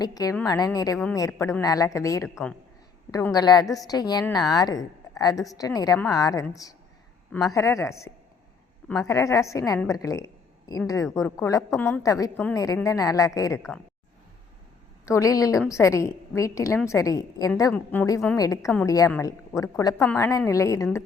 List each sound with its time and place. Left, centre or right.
0.0 s a woman's voice: centre
3.1 s a woman's voice: centre
15.0 s a woman's voice: centre